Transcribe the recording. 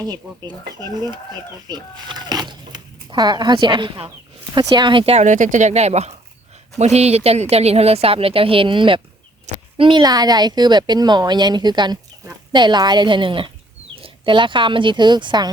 เฮ็ดบ่เป็นเห็นอยู่เฮ็ดบ่เป็น ถ้าเฮาสิ เขา เฮาสิเอาให้เจ้าเด้อจะอยากได้บ่ บางทีจะหลินโทรศัพท์แล้วเจะเห็นแบบ มันมีลายใดคือแบบเป็นหมออย่างนี้คือกัน ได้ลายได้เทื่อหนึงนะ แต่ราคามันสิถูกสั่ง